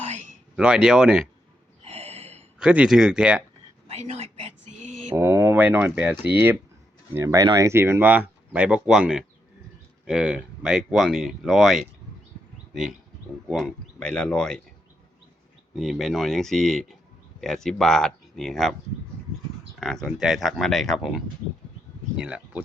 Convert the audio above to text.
100 เดียวนี่ คือสิถืกแท้ ใบน้อย 80 โอ้ ใบน้อย 80 เนี่ย ใบน้อยจั่งซี้แม่นบ่ ใบบ่กว้างเนี่ย เออ ใบกว้างนี่ 100 นี่ กว้างๆ ใบละ 100 นี่ใบน้อยจั่งซี้ 80 บาท นี่ครับ สนใจทักมาได้ครับผม นี่แหละ พุ